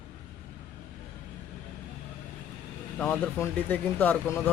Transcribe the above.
আমাদের ফোনটিতে কিন্তু আর কোনো।